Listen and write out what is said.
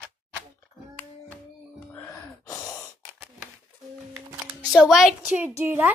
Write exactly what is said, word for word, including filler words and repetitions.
So way to do that.